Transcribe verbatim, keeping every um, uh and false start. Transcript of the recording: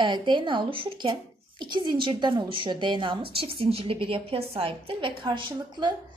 D N A oluşurken iki zincirden oluşuyor D N A'mız. Çift zincirli bir yapıya sahiptir ve karşılıklı